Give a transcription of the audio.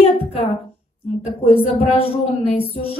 Редко такой изображенный сюжет.